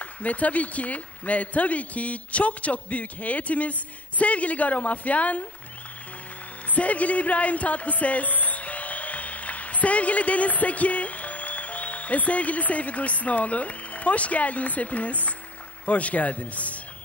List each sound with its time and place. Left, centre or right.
0.0 s speech: left
6.7 s speech: left